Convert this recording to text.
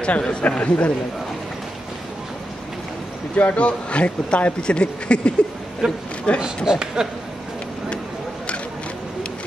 इधर पीछे हटो। अरे कुत्ता है पीछे देख।